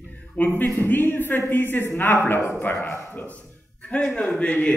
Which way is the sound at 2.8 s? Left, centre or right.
Left.